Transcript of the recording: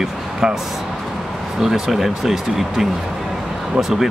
Passed. So that's why the hamster is still eating. What's the weight?